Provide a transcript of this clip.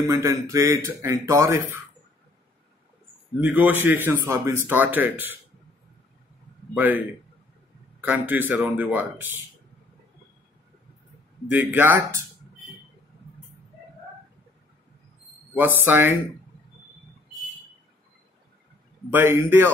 And trade and tariff negotiations have been started by countries around the world. The GATT was signed by India.